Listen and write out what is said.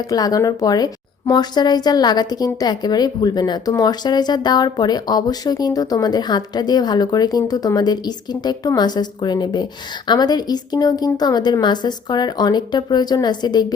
লাগানোর পরে ময়শ্চারাইজার লাগাতে কিন্তু একেবারেই ভুলবে না। তো ময়শ্চারাইজার দেওয়ার পরে অবশ্যই কিন্তু তোমাদের হাতটা দিয়ে ভালো করে কিন্তু তোমাদের স্কিনটা একটু মাসাজ করে নেবে। আমাদের স্কিনেও কিন্তু আমাদের মাসাজ করার অনেকটা প্রয়োজন আছে। দেখবে।